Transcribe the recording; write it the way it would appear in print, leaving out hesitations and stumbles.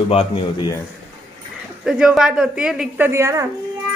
बात नहीं होती है। तो जो बात होती है लिख तो दिया ना।